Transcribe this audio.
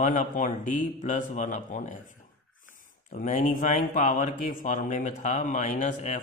1 upon D plus 1 upon F। तो magnifying power के फॉर्मूले में था माइनस एफ।